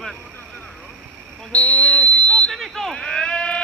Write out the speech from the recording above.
Pojď.